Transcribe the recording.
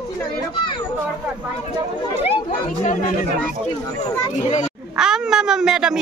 आमामा, madam.